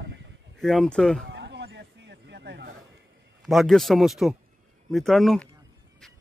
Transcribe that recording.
हे आमचं भाग्य समजतो मित्रांनो.